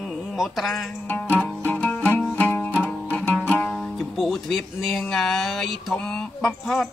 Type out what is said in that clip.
មកត្រាង ចំពោះទ្វីបនេះងាយធំបំផុត។